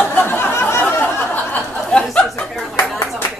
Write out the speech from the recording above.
This was apparently not something.